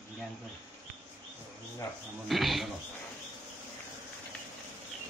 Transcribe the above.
Yang tu.